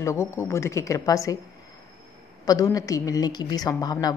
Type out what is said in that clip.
लोगों को बुध की कृपा से पदोन्नति मिलने की भी संभावना।